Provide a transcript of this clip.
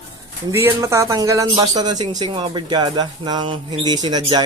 Hindi yan matatanggalan basta ng singsing, mga barkada, nang hindi sinadya.